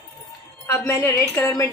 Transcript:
अब मैंने red colour में।